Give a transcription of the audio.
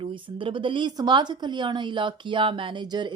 ಈ ಸಂದರ್ಭದಲ್ಲಿ ಸಮಾಜ ಕಲ್ಯಾಣ ಇಲಾಖೆಯ ಮ್ಯಾನೇಜರ್.